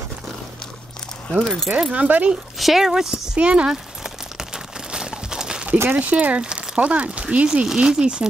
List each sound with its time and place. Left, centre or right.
1.4 s speech: centre
1.8 s speech: right
2.6 s speech: centre
3.3 s speech: right
4.9 s crumpling: centre
5.9 s speech: right